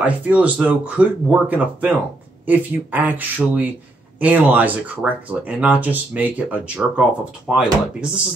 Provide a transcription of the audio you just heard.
I feel as though could work in a film if you actually analyze it correctly and not just make it a jerk off of Twilight, because this is